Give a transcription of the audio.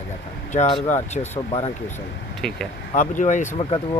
गया था 4612 क्यूसेक। ठीक है। अब जो है इस वक्त वो।